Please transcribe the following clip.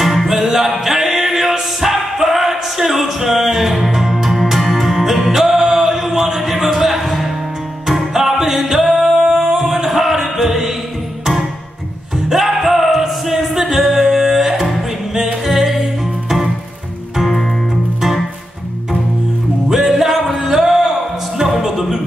Well, I gave you 7 children, and now you wanna give them back. I've been down-hearted, babe, ever since the day we met. Well, our love's nothing but the blues.